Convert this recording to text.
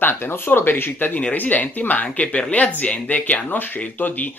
Non solo per i cittadini residenti, ma anche per le aziende che hanno scelto di